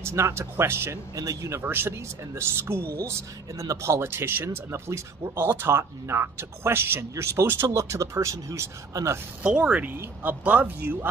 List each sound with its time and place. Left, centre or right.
0.0 s speech: right
1.1 s speech: right
1.6 s speech: right
9.4 s speech: centre